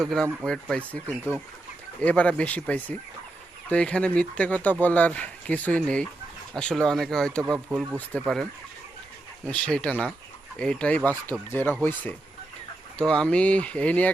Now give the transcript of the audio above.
গ্রাম wait পাইছি, কিন্তু এবারে বেশি পাইছি। তো এখানে মিথ্যে কথা বলার কিছুই নেই। আসলে অনেকে হয়তো বা ভুল বুঝতে পারেন, সেইটা না, এইটাই বাস্তব যেটা হয়েছে। তো আমি এই নিয়ে।